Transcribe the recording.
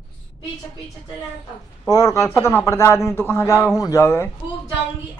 पीछे पीछे चले तुम। और का पता ना पड़ जाए आदमी तो कहाँ जावे, हूँ जावे। खूब जाऊंगी।